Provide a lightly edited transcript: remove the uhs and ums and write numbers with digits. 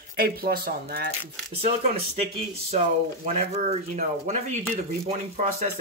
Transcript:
A plus on that. The silicone is sticky, so whenever you do the reboiling process,